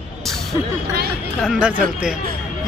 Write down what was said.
अंदर चलते हैं।